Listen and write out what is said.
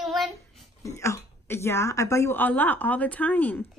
One. Oh, yeah, I buy you a lot all the time.